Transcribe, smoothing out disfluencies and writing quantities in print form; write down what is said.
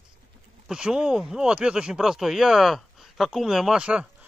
Почему? Ну, ответ очень простой. Я, как умная Маша,